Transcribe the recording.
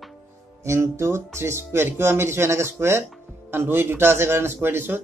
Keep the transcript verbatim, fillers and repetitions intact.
into three square. কিয় আমি দিছোঁ এনেকৈ স্কুৱেৰ? কাৰণ দুই দুটা আছে কাৰণে স্কুৱেৰ দিছোঁ।